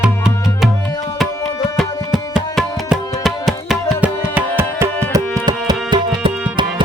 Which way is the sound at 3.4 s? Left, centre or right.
Centre.